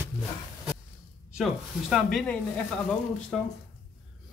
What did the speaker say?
Zo, we staan binnen in de FA woonstand.